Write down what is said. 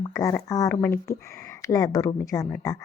നമുക്ക് 6 മണിക്ക് ലേബർ റൂമിൽ കയറണം കേട്ടോ.